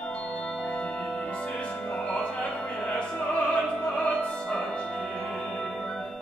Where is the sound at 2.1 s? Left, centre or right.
Centre.